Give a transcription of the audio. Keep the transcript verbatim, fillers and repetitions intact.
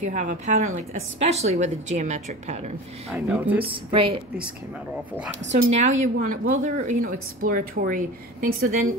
You have a pattern like, especially with a geometric pattern. I know this, right? These came out awful. So now you want to, well, they're, you know, exploratory things. So then